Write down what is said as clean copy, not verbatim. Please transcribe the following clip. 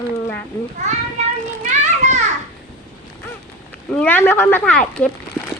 นีน่าไม่ค่อยมาถ่ายคลิป